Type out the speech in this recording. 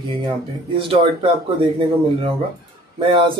यहाँ पे इस डॉट पे आपको देखने को मिल रहा होगा। मैं यहाँ से